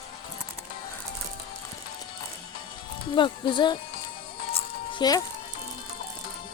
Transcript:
Bak bize şey.